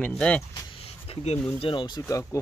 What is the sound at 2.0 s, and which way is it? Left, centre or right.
Speech, left.